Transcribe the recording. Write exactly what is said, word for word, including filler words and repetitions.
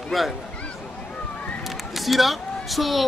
Right. You see that? So.